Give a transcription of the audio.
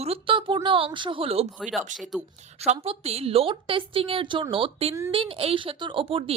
গুরুত্বপূর্ণ অংশ হল ভৈরব সেতু। সম্প্রতি লোড টেস্টিং এর জন্য 3 দিন এই সেতুর ওপর দিয়ে।